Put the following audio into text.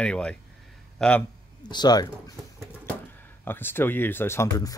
Anyway, so I can still use those 104.